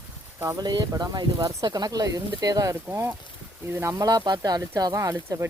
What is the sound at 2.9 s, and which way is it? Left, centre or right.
Speech, right.